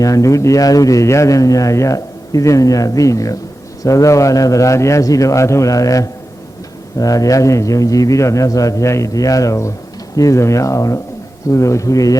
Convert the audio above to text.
ဉာဏ်ဓုတရားဓုတွေရတဲ့မြရသိတဲ့မြသိနေလို့စောစောကလည်းတရားတရားရှိလို့အားထုတ်လာတယ်။တရားတရားဖြင့်ယုံကြည်ပြီးတော့မြတ်စွာဘုရား၏တရားတော်ကိုပြည့်စုံရအောင်လို့ကုသိုလ်ထူးတွေ။